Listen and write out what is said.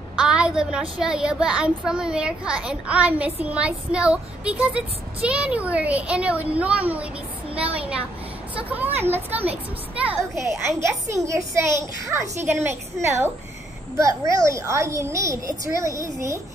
I live in Australia, but I'm from America and I'm missing my snow because it's January and it would normally be snowing now. So come on, let's go make some snow. Okay, I'm guessing you're saying, how is she gonna make snow? But really, all you need, it's really easy.